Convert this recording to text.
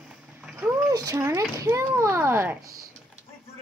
Who is trying to kill us?